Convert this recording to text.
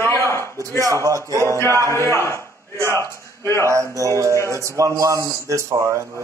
Between Slovakia and Hungary. And it's 1-1 this far, and